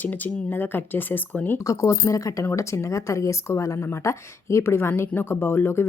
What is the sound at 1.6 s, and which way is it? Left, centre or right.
Speech, left.